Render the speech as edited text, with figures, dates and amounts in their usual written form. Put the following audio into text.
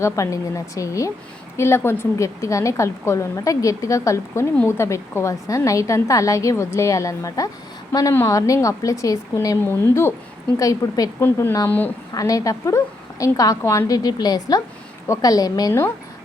పండింది నా చెయ్యి. ఇలా కొంచెం గట్టిగానే కలుపుకోవాలన్నమాట. గట్టిగా కలుపుకొని మూత పెట్టుకోవాల్సిన నైట్ అంతా అలాగే వదిలేయాలన్నమాట. మనం మార్నింగ్ అప్లై చేసుకునే ముందు ఇంకా ఇప్పుడు పెట్టుకుంటున్నాము అనేటప్పుడు ఇంకా ఆ క్వాంటిటీ ప్లేస్లో ఒక లెమను.